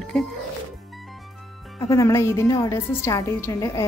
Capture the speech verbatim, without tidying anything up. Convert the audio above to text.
അപ്പോൾ നമ്മൾ ഇതിന്റെ ഓർഡേഴ്സ് സ്റ്റാർട്ട് ചെയ്തിട്ടുണ്ട്.